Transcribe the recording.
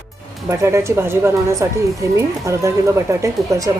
बटाट्याची भाजी बनवण्यासाठी इथे मी अर्धा किलो बटाटे कुकरच्या